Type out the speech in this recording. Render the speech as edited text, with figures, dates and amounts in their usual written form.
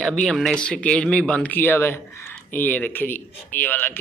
अभी हमने इससे केज में ही बंद किया हुआ है। ये देखिए जी, ये वाला।